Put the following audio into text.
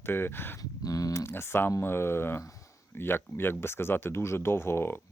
Сам, як би сказати, дуже довго.